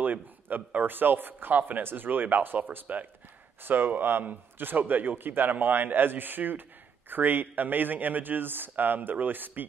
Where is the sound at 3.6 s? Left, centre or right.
Right.